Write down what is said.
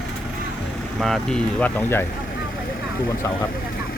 มาที่วัดหนองใหญ่ ทุกวันเสาร์ครับ